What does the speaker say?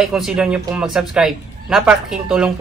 Consider nyo pong mag-subscribe. Napakaking tulong po.